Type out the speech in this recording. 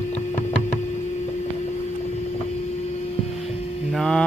ना।